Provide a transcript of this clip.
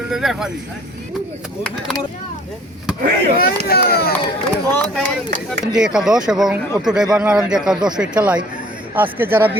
একাদশ এবং auto driver নারায়ণদী একাদশের খেলায় আজকে যারা।